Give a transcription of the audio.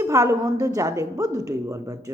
ভালো মন্দ যা দেখবো দুটোই বলবার জন্য।